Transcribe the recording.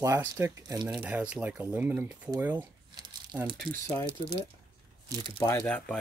Plastic, and then it has like aluminum foil on two sides of it. You could buy that by